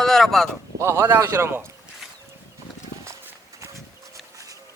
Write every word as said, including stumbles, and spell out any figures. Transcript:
પાછો. હો હોદ આવશે રમો.